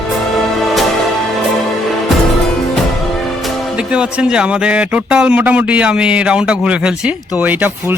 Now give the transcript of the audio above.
দেখতে পাচ্ছেন যে আমাদের টোটাল মোটামুটি আমি রাউন্ডটা ঘুরে ফেলছি। তো এইটা ফুল।